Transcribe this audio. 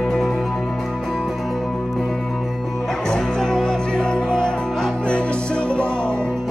Ever since I was a young boy, I played the silver ball.